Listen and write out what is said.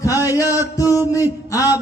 খাইয়া তুমি।